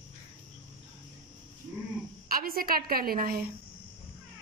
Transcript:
अब इसे कट कर लेना है।